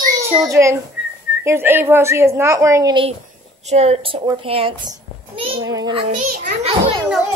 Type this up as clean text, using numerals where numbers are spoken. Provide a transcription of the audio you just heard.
Children. Here's Ava. She is not wearing any shirt or pants. Me, I'm not wearing no.